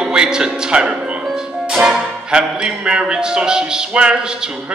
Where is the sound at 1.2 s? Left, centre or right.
Centre.